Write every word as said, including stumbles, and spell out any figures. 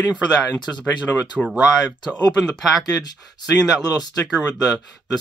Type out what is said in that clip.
Waiting for that anticipation of it to arrive, to open the package, seeing that little sticker with the, the